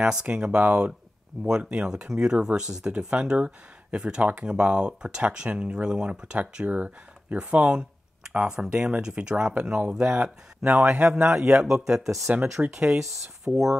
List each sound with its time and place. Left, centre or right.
0.0 s a man's voice: centre
11.1 s speech: centre